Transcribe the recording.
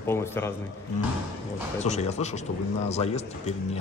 Полностью разные. Вот, поэтому. Слушай, я слышал, что вы на заезд теперь не